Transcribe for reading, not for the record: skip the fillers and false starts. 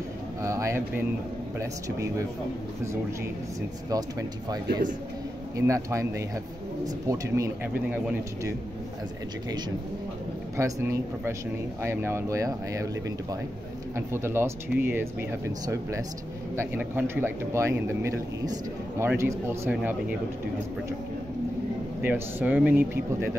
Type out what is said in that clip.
I have been blessed to be with Hazoor Ji since the last 25 years. In that time, they have supported me in everything I wanted to do as education. Personally, professionally, I am now a lawyer. I live in Dubai. And for the last 2 years, we have been so blessed that in a country like Dubai in the Middle East, Maharaj is also now being able to do his prachar. There are so many people there.